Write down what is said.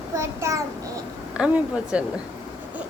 আমি পচা না।